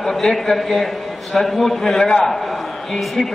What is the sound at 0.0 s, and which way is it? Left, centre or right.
A man's voice, centre.